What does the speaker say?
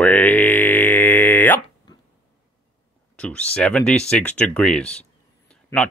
Way up to 76 degrees. Not